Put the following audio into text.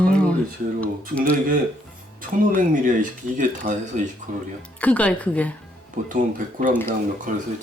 칼로리 제로. 근데 이게 1500ml야. 이게 다 해서 20칼로리야. 그니까 그게. 보통 100g당 몇 칼로리 써.